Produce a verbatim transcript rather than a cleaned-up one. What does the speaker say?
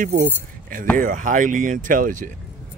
People, and they are highly intelligent.